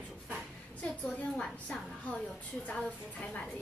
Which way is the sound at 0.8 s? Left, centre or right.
Centre.